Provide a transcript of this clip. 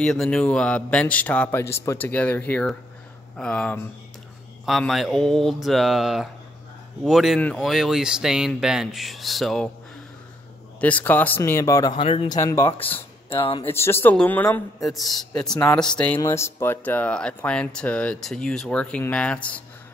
The new bench top I just put together here on my old wooden oily stained bench. So this cost me about 110 bucks. It's just aluminum. It's not a stainless, but I plan to use working mats.